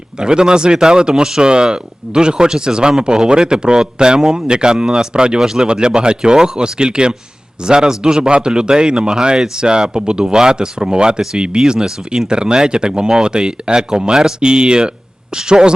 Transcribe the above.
Ви до нас завітали, тому що дуже хочеться з вами поговорити про тему, яка насправді важлива для багатьох, оскільки зараз дуже багато людей намагається побудувати, сформувати свій бізнес в інтернеті, так би мовити, e-commerce. І що